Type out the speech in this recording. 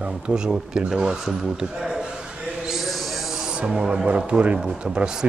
Там тоже вот передаваться будут с самой лаборатории, будут образцы.